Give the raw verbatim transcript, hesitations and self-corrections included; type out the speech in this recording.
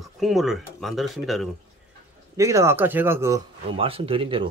국물을 만들었습니다, 여러분. 여기다가 아까 제가 그 어, 말씀드린 대로.